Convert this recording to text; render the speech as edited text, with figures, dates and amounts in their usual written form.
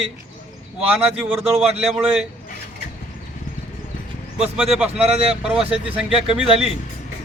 वाहनाची वर्दळ वाढल्यामुळे बसमध्ये बसणाऱ्या प्रवाशांची संख्या कमी झाली.